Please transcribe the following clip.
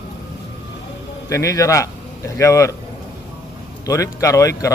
त्यांनी जरा ह्याच्यावर त्वरित कारवाई करा.